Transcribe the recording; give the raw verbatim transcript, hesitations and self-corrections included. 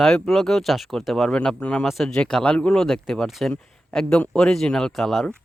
বায়োফ্লকেও চাষ করতে পারবেন। আপনারা মাছের যে কালারগুলো দেখতে পাচ্ছেন একদম অরিজিনাল কালার।